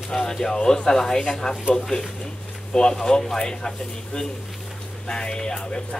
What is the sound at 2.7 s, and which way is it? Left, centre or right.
Speech, centre.